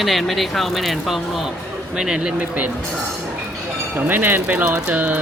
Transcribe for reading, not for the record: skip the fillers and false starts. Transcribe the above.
แนนไม่ได้เข้าแม่แนนเฝ้าข้างนอกแม่แนนเล่นไม่เป็น เดี๋ยวแม่แนนไปรอเจอ